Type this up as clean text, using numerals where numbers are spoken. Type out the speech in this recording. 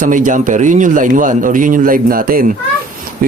Sa may jumper, yun yung line 1 or yun yung live natin.